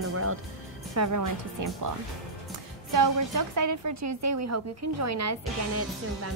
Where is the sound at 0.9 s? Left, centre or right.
Right.